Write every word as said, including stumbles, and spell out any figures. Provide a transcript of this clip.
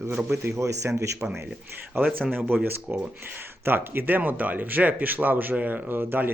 Зробити його із сендвіч панелі. Але це не обов'язково. Так, ідемо далі. Вже пішла вже е, далі.